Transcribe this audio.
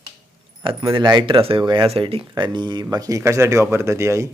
आतमध्ये लायटर असं बघा ह्या साईडीक. आणि बाकी कशासाठी वापरतात ती आई?